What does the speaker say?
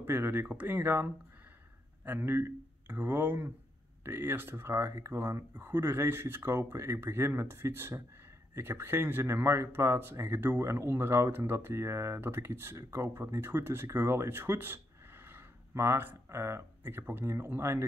Periodiek op ingaan. En nu gewoon de eerste vraag. Ik wil een goede racefiets kopen. Ik begin met fietsen. Ik heb geen zin in marktplaats en gedoe en onderhoud en dat ik iets koop wat niet goed is. Ik wil wel iets goeds. Maar ik heb ook niet een oneindig.